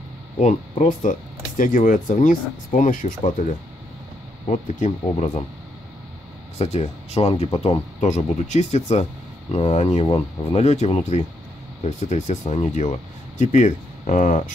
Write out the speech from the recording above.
Он просто стягивается вниз с помощью шпателя. Вот таким образом. Кстати, шланги потом тоже будут чиститься. Они вон в налете внутри. То есть это, естественно, не дело. Теперь